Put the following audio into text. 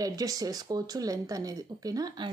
Adjust చేసుకోవచ్చు length అనేది, ఓకేనా. అండ్.